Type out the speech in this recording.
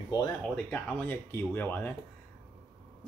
如果咧我哋夾硬揾嘢撬嘅話咧，